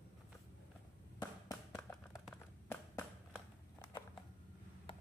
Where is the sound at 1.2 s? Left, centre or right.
Centre.